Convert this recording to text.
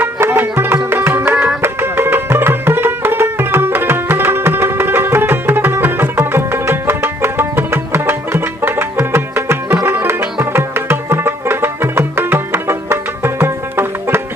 (no speech)